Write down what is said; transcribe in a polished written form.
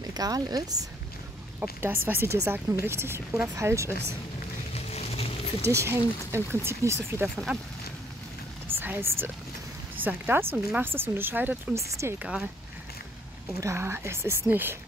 Egal ist, ob das, was sie dir sagt, nun richtig oder falsch ist. Für dich hängt im Prinzip nicht so viel davon ab. Das heißt, sie sagt das und du machst es und es scheitert und es ist dir egal. Oder es ist nicht.